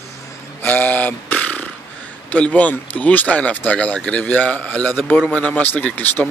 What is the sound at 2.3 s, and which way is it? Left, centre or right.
Speech, centre.